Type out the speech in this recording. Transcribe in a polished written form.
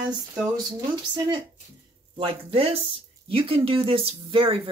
Has those loops in it like this, you can do this very, very